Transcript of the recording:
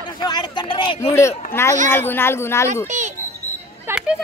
3 4 4 4 4.